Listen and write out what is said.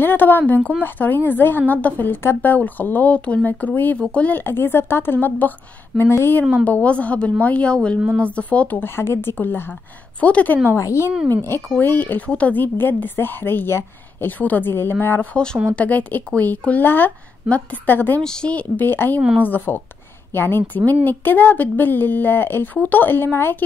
كلنا طبعا بنكون محتارين إزاي هننضف الكبة والخلاط والميكروويف وكل الأجهزة بتاعة المطبخ من غير ما نبوظها بالمية والمنظفات والحاجات دي كلها. فوطة المواعين من ايكواي، الفوطة دي بجد سحرية. الفوطة دي للي ما يعرفهاش، ومنتجات ايكواي كلها ما بتستخدمش بأي منظفات، يعني انت منك كده بتبل الفوطة اللي معاكي.